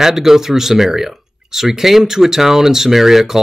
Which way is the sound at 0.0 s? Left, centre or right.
Centre.